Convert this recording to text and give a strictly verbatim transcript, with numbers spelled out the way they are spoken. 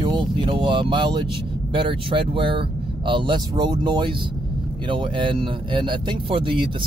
Fuel, you know, uh, mileage, better tread wear, uh, less road noise, you know, and, and I think for the, the